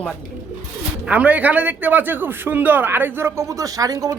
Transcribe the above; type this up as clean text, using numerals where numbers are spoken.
মাদি। আমরা এখানে দেখতে পাচ্ছি খুব সুন্দর আরেক জোড়া কবুতর, শাড়িং কবুতর।